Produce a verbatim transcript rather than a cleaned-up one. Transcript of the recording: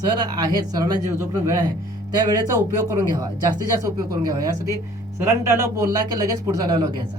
Sir आहेत, सरांना जे जोपर्यंत वेळ आहे त्या वेळेचा उपयोग करून घ्यावा, जास्तीत जास्त उपयोग करून घ्यावा. यासाठी सरांनी डायलॉग बोलला की लगेच पुढचा डायलॉग घ्यायचा.